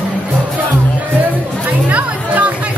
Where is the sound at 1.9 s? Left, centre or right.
Right.